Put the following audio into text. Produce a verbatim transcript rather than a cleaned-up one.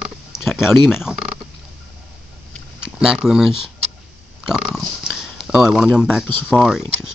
Check out email. Mac Rumors dot com. Oh, I want to jump back to Safari. Just